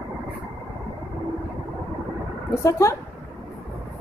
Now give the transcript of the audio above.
Is that time?